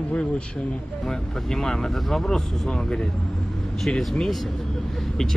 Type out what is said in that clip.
Вилучено. Мы поднимаем этот вопрос, условно говоря, через месяц. И